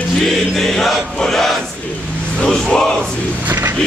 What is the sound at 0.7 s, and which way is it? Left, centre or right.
Choir, centre.